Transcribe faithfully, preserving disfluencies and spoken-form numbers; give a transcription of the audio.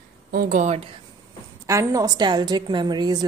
Oh God. And nostalgic memories.